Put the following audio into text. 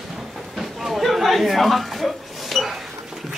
Che hai fatto?